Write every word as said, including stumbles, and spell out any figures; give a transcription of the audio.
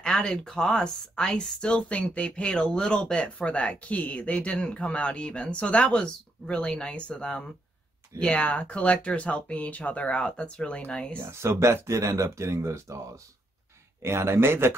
Added costs, I still think they paid a little bit for that key. They didn't come out even. So that was really nice of them. Yeah. Yeah, collectors helping each other out. That's really nice. Yeah, so Beth did end up getting those dolls. And I made the